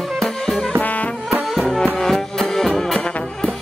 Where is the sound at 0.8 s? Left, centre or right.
Left.